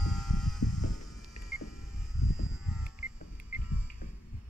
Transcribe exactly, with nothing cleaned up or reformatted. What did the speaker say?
(no speech)